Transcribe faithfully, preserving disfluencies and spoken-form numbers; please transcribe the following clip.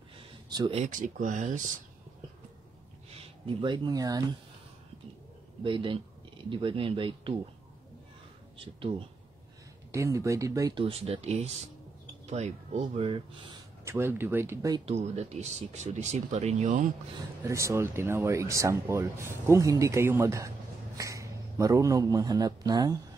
So, x equals, divide mo yan by the, divide mo yan by two. So, two. ten divided by two, so that is five over twelve divided by two, that is six. So, the same pa rin yung result in our example. Kung hindi kayo mag marunong maghanap ng